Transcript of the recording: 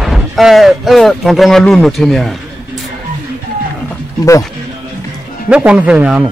Tonton ka lu no teniya. Bon, ne kɔni fɛ yan nɔ.